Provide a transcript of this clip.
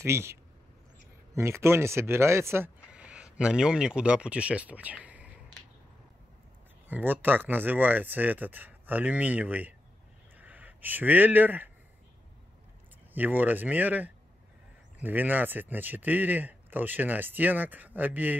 Никто не собирается на нем никуда путешествовать. Вот так называется этот алюминиевый швеллер. Его размеры 12 на 4, толщина стенок обеих.